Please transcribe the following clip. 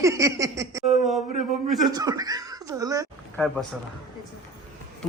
बापरे, मम्मीचं तोंड झालंय. काय पसारा.